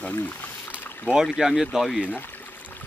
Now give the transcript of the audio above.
Bawer bike em yê dawiyê ne.